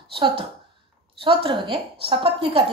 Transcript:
ಶ್ರೋತೃವಿಗೆ ಸಪತ್ನಿಕ.